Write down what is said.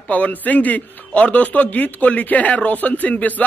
पवन सिंह जी। और दोस्तों गीत को लिखे हैं रोशन सिंह विश्वास।